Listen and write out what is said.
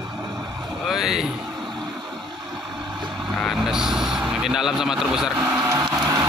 Woi. Kandas makin dalam sama truk besar.